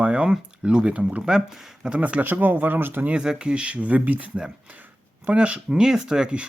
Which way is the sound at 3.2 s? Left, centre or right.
Centre.